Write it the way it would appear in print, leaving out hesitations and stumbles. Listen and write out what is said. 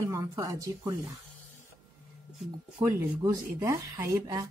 المنطقة دي كلها، كل الجزء ده هيبقى.